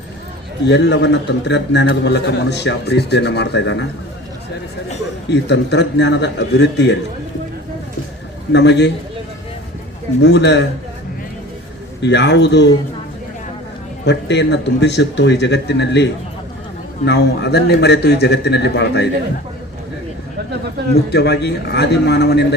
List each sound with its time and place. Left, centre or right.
0.7 s a man's voice: left
5.3 s a man's voice: left
8.5 s a man's voice: left
10.2 s a man's voice: left
12.0 s a man's voice: left
14.0 s a man's voice: left
17.1 s a man's voice: left
21.1 s a man's voice: left